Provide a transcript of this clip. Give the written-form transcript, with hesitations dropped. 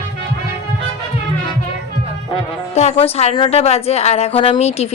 তো এখন 9:30 বাজে, আর এখন আমি টিফিন।